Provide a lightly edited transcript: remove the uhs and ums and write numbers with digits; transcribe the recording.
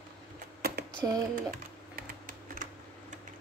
Til.